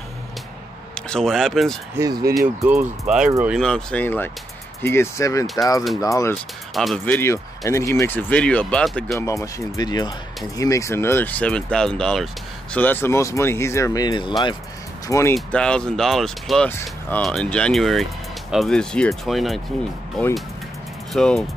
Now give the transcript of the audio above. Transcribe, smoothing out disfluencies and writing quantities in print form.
So what happens? His video goes viral, you know what I'm saying? Like, he gets $7,000 off a video, and then he makes a video about the gumball machine video, and he makes another $7,000. So that's the most money he's ever made in his life. $20,000 plus in January of this year, 2019. Boy. So